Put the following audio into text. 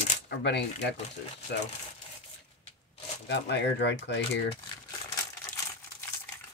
Or bunny necklaces. So, I've got my air-dried clay here.